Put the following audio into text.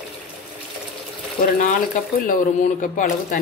ஒரு 4 கப்பு இல்லை ஒரு 3 கப்பு அளவு தண்ணி.